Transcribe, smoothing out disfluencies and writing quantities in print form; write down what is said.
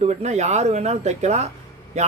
வெட்டினா யார் வேணாலும் தைக்கலாம்.